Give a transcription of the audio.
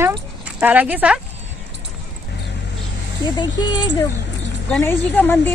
हम तारा के साथ। ये देखिए, ये गणेश जी का मंदिर।